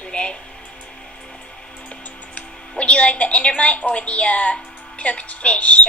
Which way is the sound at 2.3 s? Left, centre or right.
Left.